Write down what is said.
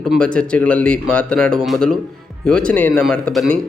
ಕುಟುಂಬ ಚರ್ಚೆಗಳಲ್ಲಿ ಮಾತನಾಡುವ ಮೊದಲು ಯೋಚನೆಯನ್ನು ಮಾಡ್ತಾ ಬನ್ನಿ.